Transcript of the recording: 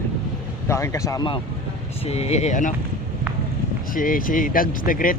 Ito aking kasama, oh. Si ano, si Dags the Great.